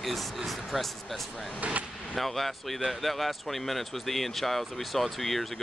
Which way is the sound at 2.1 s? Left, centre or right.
Centre.